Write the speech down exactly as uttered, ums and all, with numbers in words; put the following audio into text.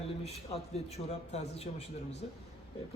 Terlemiş atlet, çorap tarzı çamaşırlarımızı e,